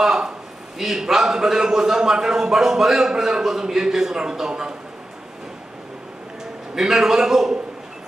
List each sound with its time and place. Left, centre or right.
0.0 s a sound: centre
0.7 s a man's voice: centre
6.7 s a man's voice: centre